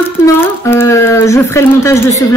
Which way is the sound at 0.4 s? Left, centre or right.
Centre.